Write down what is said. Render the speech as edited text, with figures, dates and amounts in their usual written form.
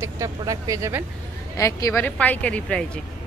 প্রত্যেকটা প্রোডাক্ট পেয়ে যাবেন একেবারে পাইকারি প্রাইজে।